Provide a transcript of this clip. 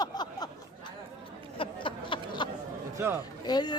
এই যে।